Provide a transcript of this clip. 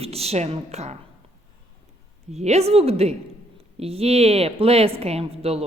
Дівчинка. Є звук Д? Є, плескаємо в долоні.